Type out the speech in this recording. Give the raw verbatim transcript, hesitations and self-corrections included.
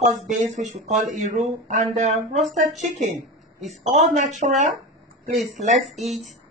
Beans, which we call iru, and uh, roasted chicken. It's all natural. Please, let's eat.